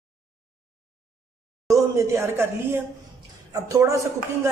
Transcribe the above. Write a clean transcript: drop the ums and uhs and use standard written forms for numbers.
तो हमने तैयार कर ली है। अब थोड़ा सा कुकिंग।